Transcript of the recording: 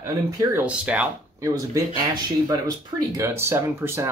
An Imperial Stout. It was a bit ashy, but it was pretty good. 7%